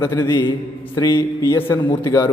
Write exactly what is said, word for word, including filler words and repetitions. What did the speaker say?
ప్రతినిధి శ్రీ పిఎస్ఎన్ మూర్తి గారు.